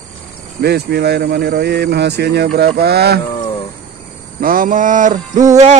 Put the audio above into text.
Bismillahirrahmanirrahim. Hasilnya berapa? Nomor 2.